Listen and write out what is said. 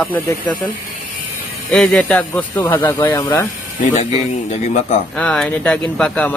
আপনি দেখতেছেন, এই যে এটা গোস্ত ভাজা কয় আমরা। Ni daging bakar. হ্যাঁ, ini daging bakar.